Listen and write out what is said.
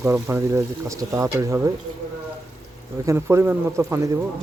গরম পানি দিলে যে কাজটা তাড়াতাড়ি হবে। তো এখানে পরিমাণ মতো পানি দেবো।